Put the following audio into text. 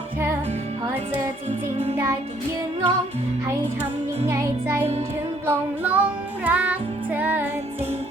เธอ พอเจอจริงๆ ได้แต่ยืนงง ให้ทำยังไงใจมันถึงปลงลงรักเธอจริง